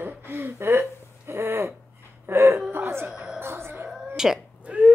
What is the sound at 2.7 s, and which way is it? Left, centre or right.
Hoot, right.